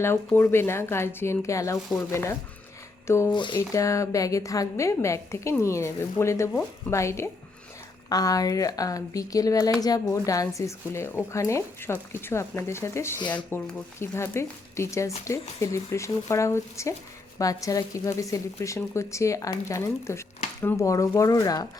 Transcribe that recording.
Allow করবে না, গার্জিয়ানকে allow করবে না। তো এটা ব্যাগে থাকবে, ব্যাগ থেকে নিয়ে নেবে, বলে দেবো বাইরে। আর বিকেলবেলায় যাব ডান্স স্কুলে, ওখানে সব কিছু আপনাদের সাথে শেয়ার করব, কিভাবে teachers day celebration করা হচ্ছে, বাচ্চারা কিভাবে সেলিব্রেশন করছে। আর জানেন তো, বড় বড়রা।